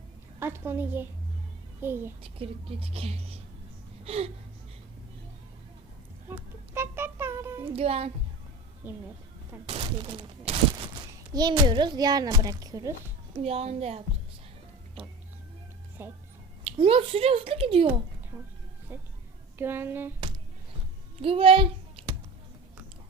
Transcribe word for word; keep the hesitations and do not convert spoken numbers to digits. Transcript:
Artık onu ye. Ye ye. Tükürüklü tükürük. Güven. Yemiyoruz. Tamam, yedim. Yemiyoruz. Yarına bırakıyoruz. Yarın da yapacağız. Seç. Ya süre hızlı gidiyor. Tamam. Seç. Güvenli. Güven.